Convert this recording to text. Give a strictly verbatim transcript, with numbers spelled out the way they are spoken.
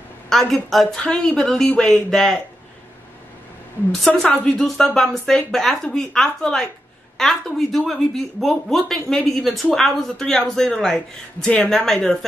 I give a tiny bit of leeway that sometimes we do stuff by mistake, but after we, I feel like after we do it, we be we'll, we'll think maybe even two hours or three hours later, like, damn, that might have